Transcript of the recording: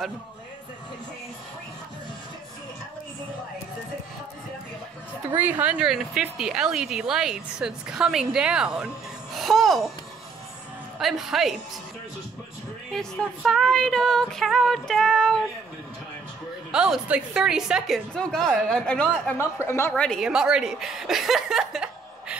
350 LED lights. It's coming down. Oh, I'm hyped. It's the final countdown. Oh, it's like 30 seconds. Oh god, I'm not ready. I'm not ready.